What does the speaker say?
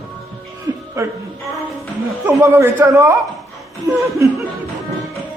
송만강 괜찮아?